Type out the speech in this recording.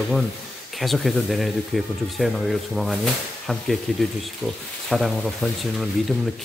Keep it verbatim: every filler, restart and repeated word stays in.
여러분, 계속해서 내년에도 교회 건축 세워나가기를 소망하니 함께 기도해 주시고 사랑으로, 헌신으로, 믿음으로.